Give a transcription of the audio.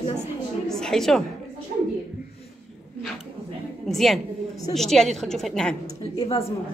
صحيتو مزيان. شتي هادي دخلتو في، نعم. L'évasement.